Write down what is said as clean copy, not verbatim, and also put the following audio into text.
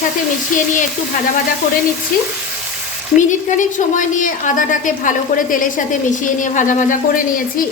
সাথে মিশিয়ে নিয়ে একটু ভাজা ভাজা করে নিচ্ছি। মিনিট খানেক সময় নিয়ে আদাটাকে ভালো করে তেলের সাথে মিশিয়ে নিয়ে ভাজা ভাজা করে নিয়েছি।